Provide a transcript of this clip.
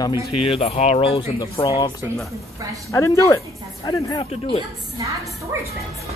Here, the Haros and the frogs and the... I didn't do it. I didn't have to do it. Snag storage bins.